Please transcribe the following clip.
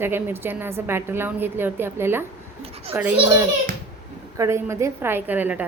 सगळ्या मिरच्यांना असं बॅटर लावून घेतल्यावरती आपल्याला कढईमध्ये फ्राय करायला टाक.